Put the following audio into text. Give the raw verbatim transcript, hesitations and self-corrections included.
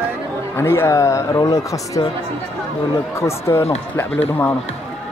អានេះ roller coaster roller coaster នោះធ្លាក់ពីលើនោះមកនោះ។